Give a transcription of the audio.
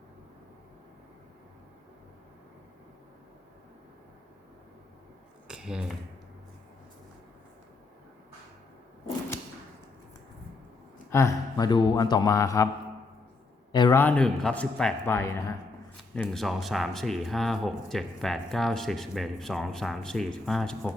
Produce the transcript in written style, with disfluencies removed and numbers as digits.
โอเค อ่ะมาดูอันต่อมาครับ Era 1ครับ 18 ใบนะฮะ 1 2 3 4 5 6 7 8 9 10 11 12 3 4 15 16